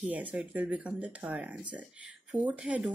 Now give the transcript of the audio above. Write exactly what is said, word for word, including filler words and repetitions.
है, so it will become the third answer. Fourth है।